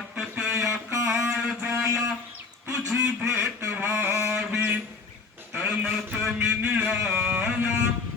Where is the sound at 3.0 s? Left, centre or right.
Centre.